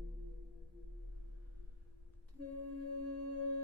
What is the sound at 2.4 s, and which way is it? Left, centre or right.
Music, right.